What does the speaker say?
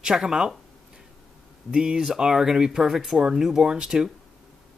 Check them out. These are going to be perfect for newborns too.